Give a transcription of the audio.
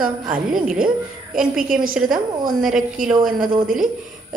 അല്ലെങ്കിൽ NPK മിശ്രിതം 1.5 kilo എന്ന തോതിൽ.